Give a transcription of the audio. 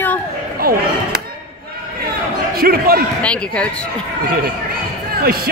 Oh. Shoot it, buddy. Thank you, Coach. Nice shot.